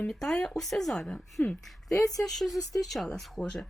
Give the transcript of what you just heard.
Замітає усе зайве. Здається, що зустрічала схоже.